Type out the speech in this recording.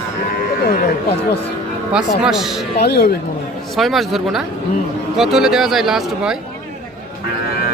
কত হবে ভাই? 5 মাস। 5 মাস। পারই হবে মনে হয়। 6 মাস ধরবো না? কত হলে দেওয়া যায় লাস্ট ভাই?